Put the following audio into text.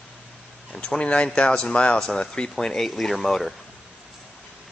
And 29,000 miles on the 3.8 liter motor.